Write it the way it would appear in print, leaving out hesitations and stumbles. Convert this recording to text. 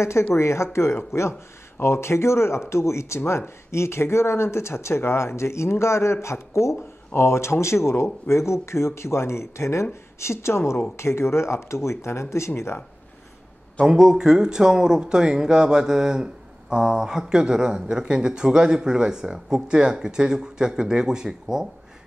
카테고리의 학교였고요. 개교를 앞두고 있지만 이 개교라는 뜻 자체가 이제 인가를 받고 정식으로 외국 교육기관이 되는 시점으로 개교를 앞두고 있다는 뜻입니다. 정부 교육청으로부터 인가받은 학교들은 이렇게 이제 두 가지 분류가 있어요. 국제학교, 제주국제학교 네 곳이 있고,